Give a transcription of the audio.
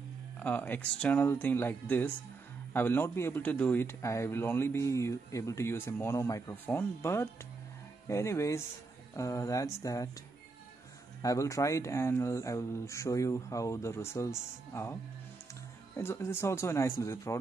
external thing like this, I will not be able to do it. I will only be able to use a mono microphone. But anyways, that's that. I will try it and I will show you how the results are. It's also a nice little product.